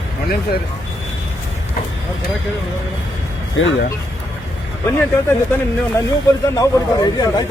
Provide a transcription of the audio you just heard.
ಒಂದ್ ನಿಮಿಷ ಇರಿ. ಹೇಳಿದ್ಯಾ? ಬನ್ನಿ ಅಂತ ಹೇಳ್ತಾ ಇದ್ದೆ ತಾನೇ. ನೀವು ಪೊಲೀಸ್, ನಾವು ಪೊಲೀಸ್.